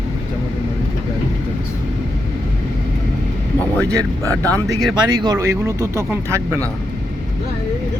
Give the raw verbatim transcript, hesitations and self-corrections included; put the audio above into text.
এটা আমাদের বাড়িতে গাড়ি। মামা, ওই যে ডান দিকের বাড়িঘর, এগুলো তো তখন থাকবে না। না, এটা।